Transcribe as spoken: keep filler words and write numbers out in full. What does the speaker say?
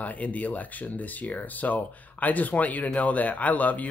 uh, in the election this year. So I just want you to know that I love you.